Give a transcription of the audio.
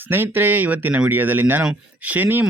ಸ್ನೇಹಿತರೆ, ಇವತ್ತಿನ ವಿಡಿಯೋದಲ್ಲಿ ನಾನು ಶನಿ.